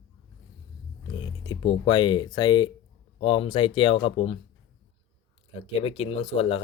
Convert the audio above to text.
นี่ที่ปลูกไว้ใส่ ออมใส่แจ่วครับผม ก็เก็บไปกินบางส่วนแล้ว